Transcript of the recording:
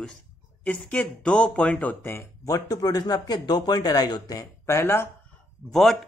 इसके दो पॉइंट होते हैं। What to produce में आपके दो पॉइंट अराइज होते हैं। पहला, व्हाट